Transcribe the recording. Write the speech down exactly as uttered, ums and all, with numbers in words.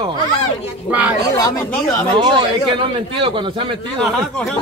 Ha mentido, ha mentido. No, es que no ha mentido cuando se ha metido.